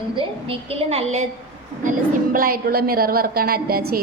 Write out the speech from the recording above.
നെക്കിൽ നല്ല നല്ല സിമ്പിളായിട്ടുള്ള മിറർ വർക്കാണ് അറ്റാച്ച്.